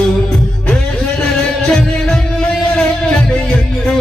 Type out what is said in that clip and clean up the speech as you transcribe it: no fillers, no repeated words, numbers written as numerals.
ದೇಶದ ರಕ್ಷಣೆ ನಮ್ಮಯ ರಕ್ಷಣೆ ಎಂದು.